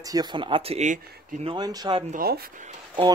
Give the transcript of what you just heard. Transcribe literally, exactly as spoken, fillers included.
Hier von A T E die neuen Scheiben drauf. Und